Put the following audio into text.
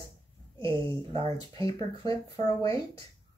A large paper clip for a weight.